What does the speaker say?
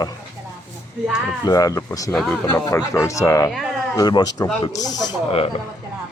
Empleyado po sila dito ng Pagcor sa Limos Complex. Ayan.